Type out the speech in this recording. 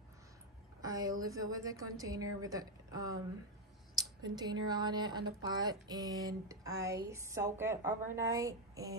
I leave it with a container on it, on the pot, and I soak it overnight.